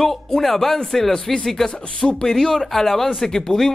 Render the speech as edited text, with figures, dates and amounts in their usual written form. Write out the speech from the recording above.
Un avance en las físicas superior al avance que pudimos